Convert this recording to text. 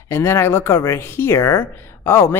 And then I look over here. Oh, man.